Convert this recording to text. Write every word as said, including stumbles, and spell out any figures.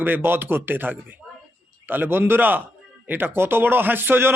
বধ করতে থাকবে। তাহলে বন্ধুরা, এটা কত বড় হাস্যজনক।